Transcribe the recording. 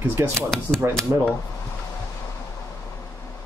Because guess what? This is right in the middle.